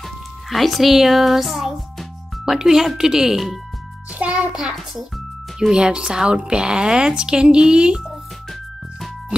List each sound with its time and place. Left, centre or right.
0.0 s speech: centre
4.1 s a child's voice: right
5.7 s speech: right